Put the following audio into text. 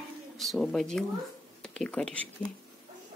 Освободила такие корешки.